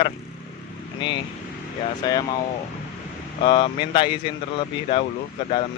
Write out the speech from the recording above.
Ini ya saya mau minta izin terlebih dahulu ke dalam.